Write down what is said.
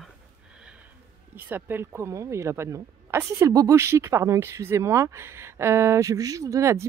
Il s'appelle comment? Il n'a pas de nom. Ah si, c'est le Bobo Chic, pardon, excusez-moi. Je vais juste vous donner la